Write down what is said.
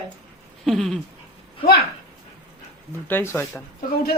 দুটাই শয়তান। তোকে উঠে।